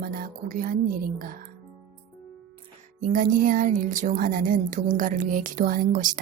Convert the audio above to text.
얼마나 고귀한 일인가. 인간이 해야 할 일 중 하나는 누군가를 위해 기도하는 것이다.